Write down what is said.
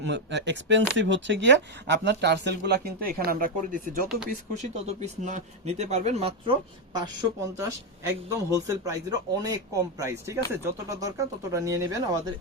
Expensive হচ্ছে গিয়ে আপনার টার্সেল গুলা কিন্তু এখানে আমরা করে দিচ্ছি। যত পিস খুশি তত পিস নিতে পারবেন, মাত্র 550, একদম হোলসেল প্রাইসেরও অনেক কম প্রাইস, ঠিক আছে? যতটা দরকার ততটা নিয়ে নেবেন। আমাদের।